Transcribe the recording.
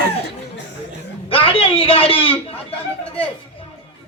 गाडी आहे ही गाडी. आता इकडे दे.